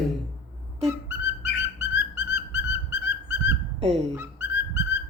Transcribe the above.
Tit.